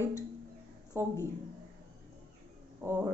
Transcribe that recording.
Foggy or.